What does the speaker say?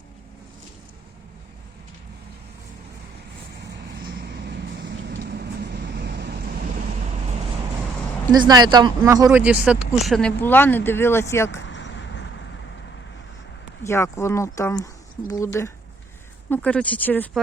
Не знаю, там на городі в садку ще не була, не дивилась, як воно там буде. Ну, коротше, через пару.